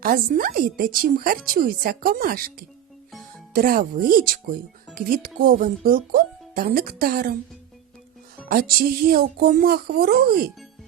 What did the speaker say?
А знаєте, чим харчуються комашки? Травичкою, квітковим пилком та нектаром. А чи є у комах вороги?